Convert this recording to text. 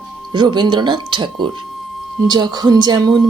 রবীন্দ্রনাথ ঠাকুর। যখন যেমন।